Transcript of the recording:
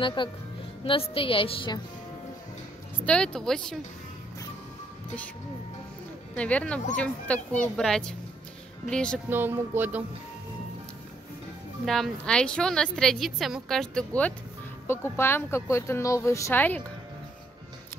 Она как настоящая. Стоит 8 тысяч. Наверное, будем такую брать ближе к Новому году. Да, а еще у нас традиция, мы каждый год покупаем какой-то новый шарик.